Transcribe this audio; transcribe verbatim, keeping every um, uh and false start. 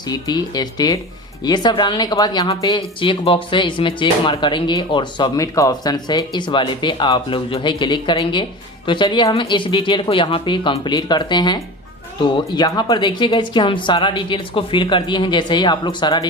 City, state, ये सब डालने के बाद यहाँ पे चेक बॉक्स है, इसमें चेक मार्क करेंगे और सबमिट का ऑप्शन है, इस वाले पे आप लोग जो है क्लिक करेंगे। तो चलिए हम इस डिटेल को यहाँ पे कंप्लीट करते हैं। तो यहाँ पर देखिएगा कि हम सारा डिटेल्स को फिल कर दिए हैं। जैसे ही आप लोग सारा।